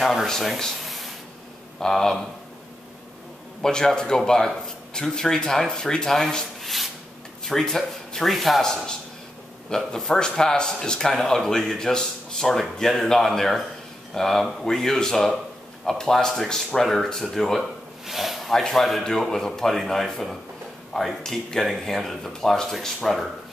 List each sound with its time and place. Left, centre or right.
0.0 s a man's voice: centre
3.6 s a man's voice: centre
9.7 s a man's voice: centre
17.6 s a sound: centre
18.5 s a man's voice: centre